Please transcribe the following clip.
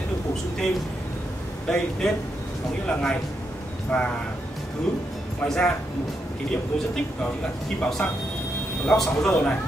Được bổ sung thêm đây, date có nghĩa là ngày và thứ. Ngoài ra một cái điểm tôi rất thích đó chính là kim báo xăng ở góc 6 giờ này.